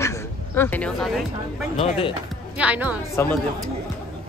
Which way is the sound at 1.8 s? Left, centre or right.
Centre.